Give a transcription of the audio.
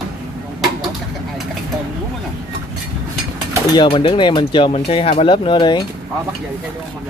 Bây giờ mình đứng đây mình chờ mình xây hai ba lớp nữa đi. Bắt giờ xây luôn.